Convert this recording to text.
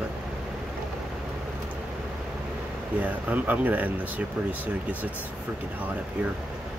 Yeah, I'm gonna end this here pretty soon because it's freaking hot up here.